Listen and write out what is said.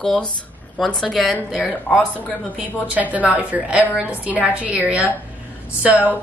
Once again, they're an awesome group of people. Check them out if you're ever in the Steinhatchee area. So